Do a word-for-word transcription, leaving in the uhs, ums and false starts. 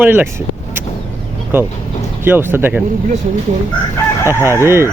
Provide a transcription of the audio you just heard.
লাগছে। কও কি অবস্থা দেখেন। আরে।